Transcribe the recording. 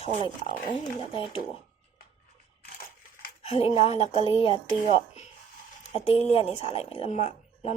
ထုတ်လိုက်ပါအောင်လက်သေးတူဟာလီနာလက်ကလေးရတီးတော့အသေးလေးကနေစားလိုက်မယ်လက်မ။